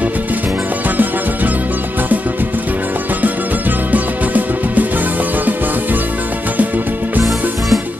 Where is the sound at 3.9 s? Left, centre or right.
Right.